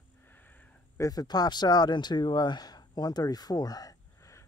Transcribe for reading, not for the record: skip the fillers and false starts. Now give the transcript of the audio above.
If it pops out into 134.